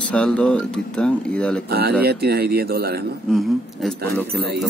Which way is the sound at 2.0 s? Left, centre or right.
Right.